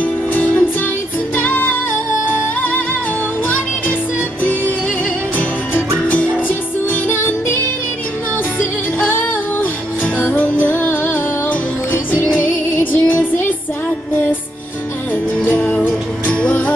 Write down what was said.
I'm dying to know why did you disappear? Just when I needed you most, and oh, oh no, is it rage or is it sadness? And oh,